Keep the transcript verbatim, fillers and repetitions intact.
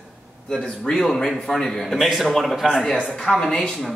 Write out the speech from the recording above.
That is real and right in front of you. And It makes it a one of a kind. Yeah, it's a combination of.